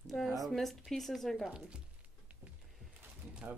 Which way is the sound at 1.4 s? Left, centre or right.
Centre.